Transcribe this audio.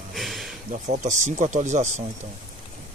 Ainda falta 5 atualizações, então.